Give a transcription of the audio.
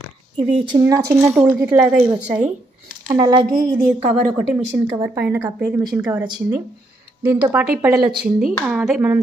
ఇవి చిన్న చిన్న టూల్ కిట్ లాగా ఇవి వచ్చాయి. అండ్ అలాగే ఇది కవర్ ఒకటి, మిషన్ కవర్, పైన కప్పేది మిషన్ కవర్ వచ్చింది. దీంతో పాటు ఈ పెడల్ వచ్చింది. అదే మనం.